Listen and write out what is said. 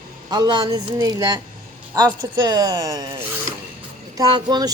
Allah'ın izniyle artık ta konuş.